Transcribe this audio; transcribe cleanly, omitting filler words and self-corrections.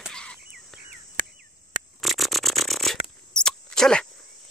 Chale.